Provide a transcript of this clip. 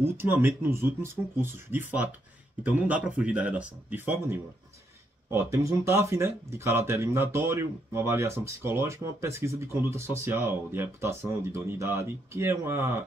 Ultimamente nos últimos concursos, de fato. Então não dá para fugir da redação, de forma nenhuma. Ó, temos um TAF, né, de caráter eliminatório, uma avaliação psicológica, uma pesquisa de conduta social, de reputação, de idoneidade, que é uma